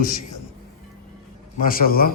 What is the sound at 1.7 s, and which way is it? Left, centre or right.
Speech, left.